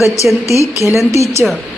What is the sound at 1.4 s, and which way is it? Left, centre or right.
Speech, centre.